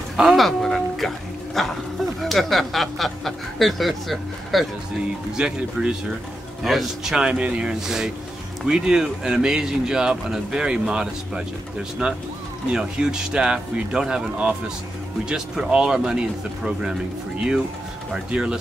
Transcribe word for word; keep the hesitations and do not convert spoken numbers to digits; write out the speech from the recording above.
Mamanangai. As the executive producer, I'll Yes. just chime in here and say we do an amazing job on a very modest budget. There's not, you know, huge staff. We don't have an office. We just put all our money into the programming for you, our dear listeners.